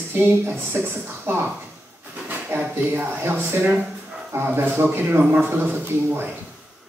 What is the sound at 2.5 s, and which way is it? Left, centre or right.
Speech, right.